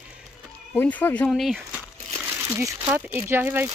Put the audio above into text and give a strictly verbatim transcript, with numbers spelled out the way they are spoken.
Pour une fois que j'en ai du scrap et que j'arrive à le